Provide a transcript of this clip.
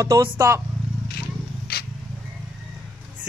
Auto stop。